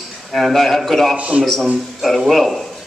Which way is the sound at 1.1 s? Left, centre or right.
Right.